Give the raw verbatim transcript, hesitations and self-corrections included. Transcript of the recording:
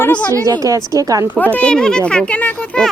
সৃজাকে আজকে কান ফোটাতে নিয়ে যাব।